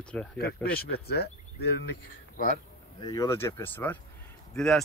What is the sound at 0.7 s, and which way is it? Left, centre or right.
Speech, left.